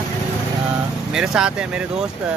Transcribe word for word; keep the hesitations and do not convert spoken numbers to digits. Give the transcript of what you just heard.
आ, मेरे साथ है मेरे दोस्त।